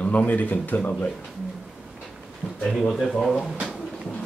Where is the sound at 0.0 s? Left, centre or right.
Left.